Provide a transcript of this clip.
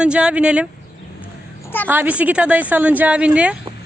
Salıncağa binelim. Tamam. Abisi git adayı salıncağa bindi.